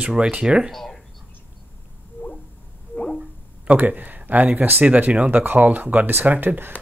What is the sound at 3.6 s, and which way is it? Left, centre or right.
Speech, right.